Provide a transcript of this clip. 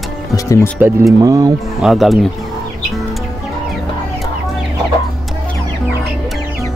Nós temos pé de limão, ó a galinha.